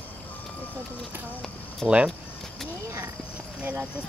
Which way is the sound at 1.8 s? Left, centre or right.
Centre.